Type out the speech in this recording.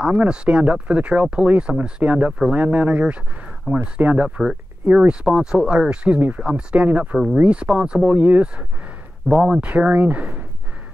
I'm going to stand up for the trail police. I'm going to stand up for land managers. I'm going to stand up for irresponsible, or excuse me, I'm standing up for responsible use, volunteering.